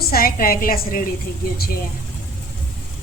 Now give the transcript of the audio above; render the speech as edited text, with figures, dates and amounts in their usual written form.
શાક એકલાસ રેડી થઈ ગયું છે.